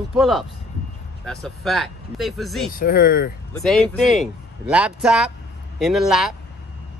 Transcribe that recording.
Pull-ups. That's a fact. They physique. Yes, sir. Same thing. Laptop in the lap.